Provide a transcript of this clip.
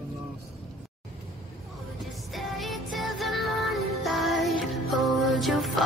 Would you stay till the morning light, or would you fall?